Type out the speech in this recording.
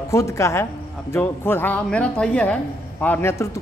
खुद का है जो खुद, हाँ मेरा तो ये है और नेतृत्व।